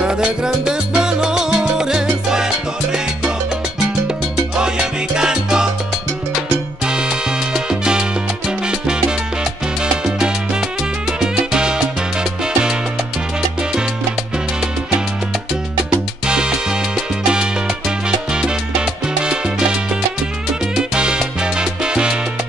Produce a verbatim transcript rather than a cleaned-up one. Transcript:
De grandes valores. Puerto Rico, oye mi canto.